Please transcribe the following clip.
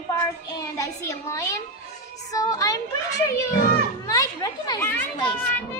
Park and I see a lion. So I'm pretty sure you might recognize this place.